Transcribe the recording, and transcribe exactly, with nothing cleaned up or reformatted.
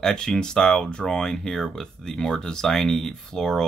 Etching style drawing here with the more designy floral.